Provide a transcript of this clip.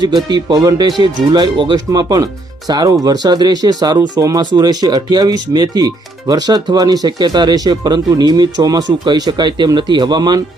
ગતિ પવન રહેશે. જુલાઈ ઓગસ્ટમાં પણ સારો વરસાદ રહેશે, સારું ચોમાસું રહેશે. 28 મેથી વરસાદ થવાની શક્યતા રહેશે, પરંતુ નિયમિત ચોમાસું કહી શકાય તેમ નથી. હવામાન.